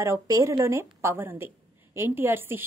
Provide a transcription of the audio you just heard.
పేరులోనే పవర్ ఉంది. ఎన్టీఆర్.